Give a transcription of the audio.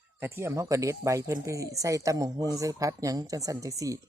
กระเทียมเฮาก็เด็ดใบเพิ่นไปใส่ตำบักหุ่ง ใส่ผัดหยังจั่งซั้นจั่งซี้